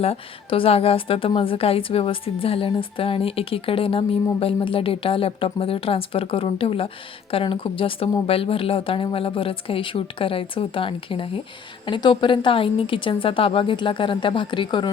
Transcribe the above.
तो जागा असता तर माझं काहीच व्यवस्थित झालं नसतं. आणि एकीकडे ना मी मोबाईलमधला डेटा लॅपटॉपमध्ये ट्रान्सफर करून ठेवला, कारण खूप जास्त मोबाईल भरला होता आणि मला बरंच काही शूट करायचं होतं आणखीनही. आणि तोपर्यंत आईंनी किचनचा ताबा घेतला, कारण त्या भाकरी करून.